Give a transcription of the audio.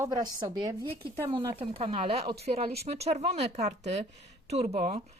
Wyobraź sobie, wieki temu na tym kanale otwieraliśmy czerwone karty Turbo.